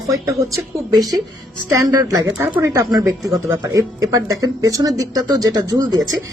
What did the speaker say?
হোয়াইটটা হচ্ছে খুব বেশি স্ট্যান্ডার্ড লাগে। তারপর এটা আপনার ব্যক্তিগত ব্যাপার। এবার দেখেন পেছনের দিকটাতেও যেটা ঝুল দিয়েছে।